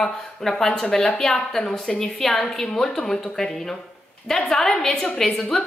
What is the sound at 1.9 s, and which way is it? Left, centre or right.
A woman's voice, centre.